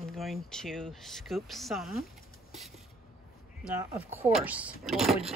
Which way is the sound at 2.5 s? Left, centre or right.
Centre.